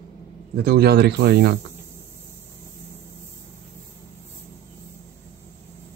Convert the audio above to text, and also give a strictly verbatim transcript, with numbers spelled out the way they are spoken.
Jde to udělat rychle jinak.